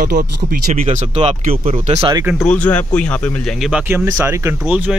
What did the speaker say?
तो आप इसको पीछे भी कर सकते हो, आपके ऊपर होता है। सारे कंट्रोल जो है आपको यहाँ पे मिल जाएंगे। बाकी हमने सारे कंट्रोल जो है।